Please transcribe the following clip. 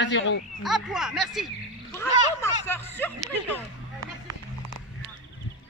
0. Un point, merci. Bravo ma soeur, surprenant.